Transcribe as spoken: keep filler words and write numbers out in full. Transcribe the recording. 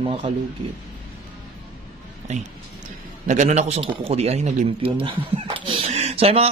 Mga kalugit. Ay. Nagano na ako sa kuko ko di ay naglimpyo na. So ay mga